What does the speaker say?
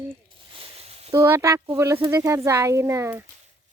তো আর টাক্কু বলেছে দেখে আর যাই না।